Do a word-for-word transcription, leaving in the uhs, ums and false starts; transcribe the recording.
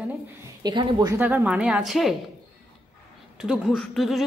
এখানে এখানে বসে থাকার মানে আছে? তুই তো ঘুষ, তুই তো।